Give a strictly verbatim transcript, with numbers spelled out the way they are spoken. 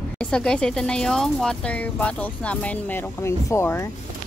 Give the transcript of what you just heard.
So guys, ito na yung water bottles namin. Meron kaming four.